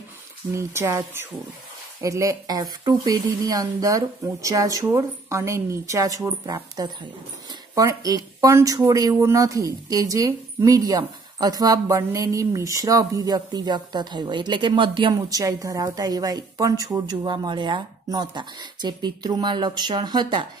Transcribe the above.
નીચા છોડ. એટલે F2 પેઢીની અંદર ઊંચા છોડ અને નીચા છોડ પ્રાપ્ત થયા, પણ એક પણ છોડ એવો નથી કે જે મીડિયમ અથવા બંનેની મિશ્ર અભિવ્યક્તિ વ્યક્ત થઈ હોય, એટલે કે મધ્યમ ઊંચાઈ ધરાવતા એવા એક પણ છોડ જોવા મળ્યા નહોતા. જે પિતૃમાં લક્ષણ હતા.